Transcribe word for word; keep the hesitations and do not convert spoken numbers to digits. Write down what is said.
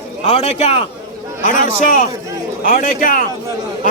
আট টাকা, আঠারোশো আট টাকা।